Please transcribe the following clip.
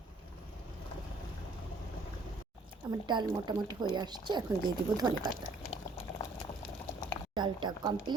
আমার ডাল মোটামুটি হয়ে আসছে, এখন দিয়ে দিব ধনে পাতা। ডালটা কমপ্লিট।